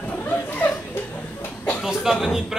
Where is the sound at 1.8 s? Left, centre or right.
Centre.